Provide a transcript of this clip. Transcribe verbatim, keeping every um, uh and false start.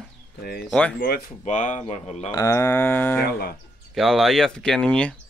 Tem. Oi? Irmão é fubá, marrolão. Ah. Aquela lá. Aquela lá e as pequenininhas?